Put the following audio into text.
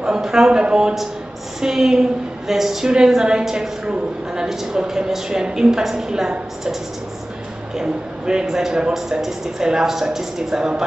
I'm proud about seeing the students that I take through analytical chemistry and in particular statistics. Okay, I'm very excited about statistics. I love statistics. I have a